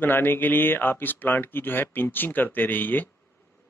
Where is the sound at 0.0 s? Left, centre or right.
Left.